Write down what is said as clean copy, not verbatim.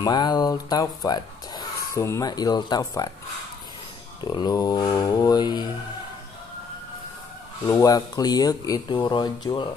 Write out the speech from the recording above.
Maltafat summa iltafat tuluy luak lieuk itu rajul.